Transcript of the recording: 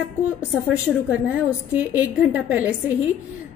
आपको सफ़र शुरू करना है उसके 1 घंटा पहले से ही।